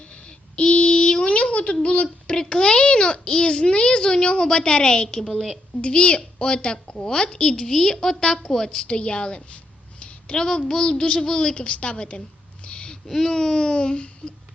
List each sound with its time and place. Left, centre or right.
0.3 s a sound: left
2.3 s a child's voice: centre
5.2 s a woman's voice: centre
5.8 s a child's voice: left
12.6 s a sound: left
13.1 s a child's voice: centre; by 14.1 s left